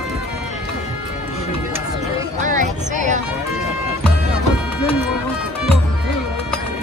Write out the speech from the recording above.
All right, see ya.